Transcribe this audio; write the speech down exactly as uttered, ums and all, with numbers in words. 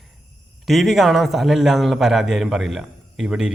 T V കാണാൻ സ്ഥലമില്ല എന്നുള്ള പരാതി ആരും പറയില്ല ഇവിടെ.